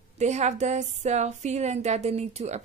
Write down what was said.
They have this feeling that they need to